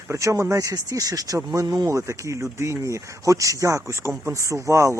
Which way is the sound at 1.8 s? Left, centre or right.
Right.